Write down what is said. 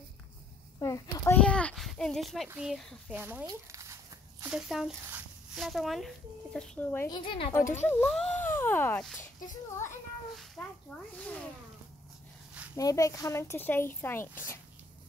Where? Oh yeah, and this might be her family. I just found another one that just flew away. And another Oh, there's a lot. There's a lot in our backyard now. Maybe I comment to say thanks.